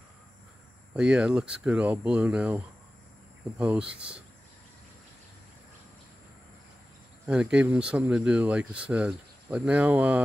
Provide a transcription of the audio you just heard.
But yeah, it looks good all blue now, the posts. And it gave them something to do, like I said. But now